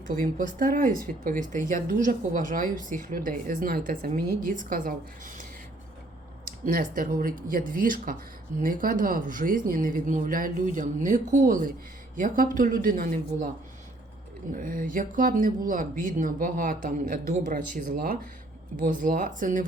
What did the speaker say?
Відповім, постараюсь відповісти. Я дуже поважаю всіх людей. Знаєте це, мені дід сказав. Нестер говорить: "Ядвіжка, ніколи в житті не відмовляй людям. Ніколи. Яка б то людина не була, яка б не була бідна, багата, добра чи зла, бо зла це не